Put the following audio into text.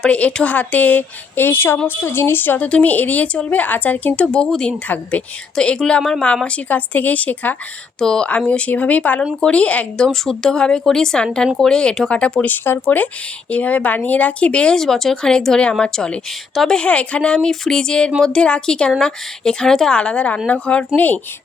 তারপরে এঁঠো হাতে, এই সমস্ত জিনিস যত তুমি এড়িয়ে চলবে আচার কিন্তু বহুদিন থাকবে। তো এগুলো আমার মা মাসির কাছ থেকেই শেখা, তো আমিও সেভাবেই পালন করি, একদম শুদ্ধভাবে করি, স্নান টান করে এঁঠো কাটা পরিষ্কার করে এইভাবে বানিয়ে রাখি, বেশ বছরখানেক ধরে আমার চলে। তবে হ্যাঁ, এখানে আমি ফ্রিজের মধ্যে রাখি, কেননা এখানে তো আলাদা রান্নাঘর নেই।